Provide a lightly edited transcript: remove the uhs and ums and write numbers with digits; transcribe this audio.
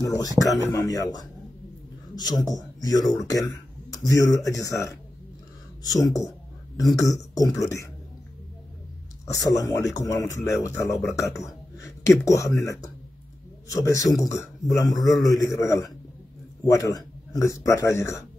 Loxo si kaamil maam Yàlla. Sonko violewul kenn, violewul Adji Sarr. Sonko dañ ko comploté. Asalaamaaleykum wa rahmatullahi wa taala wa barakaatu. Képp koo xam ne nag soppee Sonko nga, bu la am loolu looy ragal, waatal nga partagé ka.